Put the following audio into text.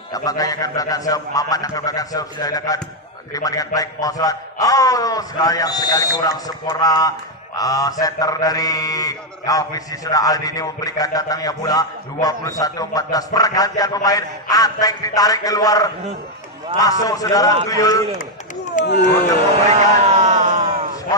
Apakah yang akan belakang serve? Maman akan belakang serve, sudah dilakukan. Terima dengan baik Moslat. Oh, sekali yang sekali kurang sempurna. Center dari KVC sudah Aldi ini memberikan datangnya pula 21-14 pergantian pemain. Ateng ditarik keluar, masuk saudara Tuyul untuk memberikan.